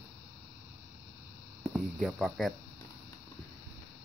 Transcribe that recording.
3 paket.